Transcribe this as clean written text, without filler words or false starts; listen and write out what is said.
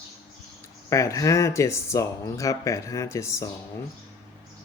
8572ครับ8572